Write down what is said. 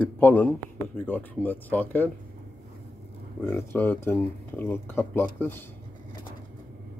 The pollen that we got from that cycad, we're going to throw it in a little cup like this.